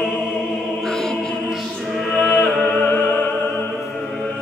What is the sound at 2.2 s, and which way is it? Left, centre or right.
Music, left.